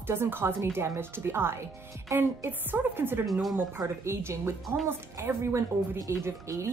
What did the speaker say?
Doesn't cause any damage to the eye. And it's sort of considered a normal part of aging, with almost everyone over the age of 80.